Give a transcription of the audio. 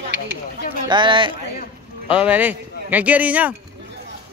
Đây đây. Về đi. Ngày kia đi nhá.